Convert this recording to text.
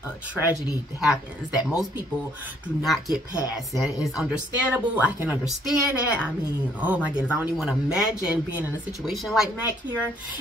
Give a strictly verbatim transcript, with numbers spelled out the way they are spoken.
A tragedy happens that most people do not get past, and it's understandable. I can understand it. I mean, oh my goodness, I don't even want to imagine being in a situation like Mac here.